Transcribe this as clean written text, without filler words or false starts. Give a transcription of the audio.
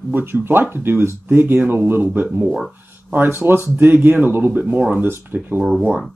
What you'd like to do is dig in a little bit more. All right, so let's dig in a little bit more on this particular one.